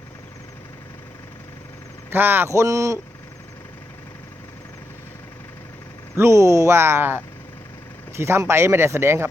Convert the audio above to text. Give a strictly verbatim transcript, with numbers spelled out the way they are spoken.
ถ้าคน รู้ว่าที่ทำไปไม่ได้แสดงครับ